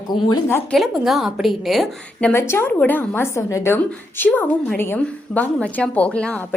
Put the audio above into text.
ஒழுங்கா கிளம்புங்க அப்படின்னு நம்ம சாருவோட அம்மா சொன்னதும் சிவாவும் மணியும் வாங்க மச்சான் போகலாம்.